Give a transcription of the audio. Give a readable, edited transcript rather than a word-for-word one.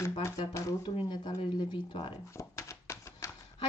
Din partea tarotului în etalările viitoare.